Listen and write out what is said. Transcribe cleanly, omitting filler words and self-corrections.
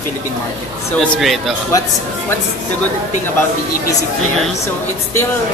Philippine market. So That's great. What's the good thing about the EPC Flare? So it's still